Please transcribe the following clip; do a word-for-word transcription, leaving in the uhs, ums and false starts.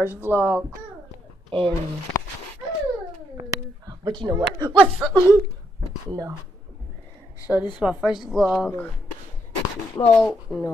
First vlog, and but you know what? What's up? No. So this is my first vlog. No, no.